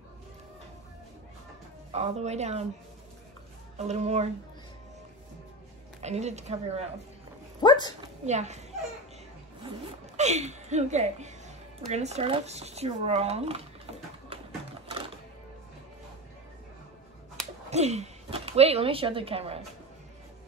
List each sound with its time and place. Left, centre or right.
1.9 s speech: centre
3.7 s speech: right
6.0 s speech: right
7.6 s speech: centre
8.3 s speech: right
9.7 s speech: right
17.6 s speech: right